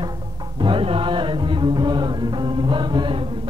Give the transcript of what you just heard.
والعازل غائب وغادي.